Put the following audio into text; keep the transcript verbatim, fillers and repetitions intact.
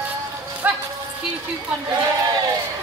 Weh, ki ki pan.